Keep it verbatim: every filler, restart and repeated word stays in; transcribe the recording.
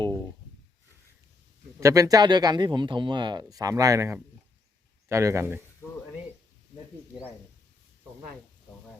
จะเป็นเจ้าเดียวกันที่ผมทำว่าสามไร่นะครับ เจ้าเดียวกันเลย คืออันนี้เนื้อที่กี่ไร่เนี่ย สองไร่ สองไร่